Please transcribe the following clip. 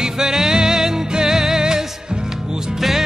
Diferentes. Usted.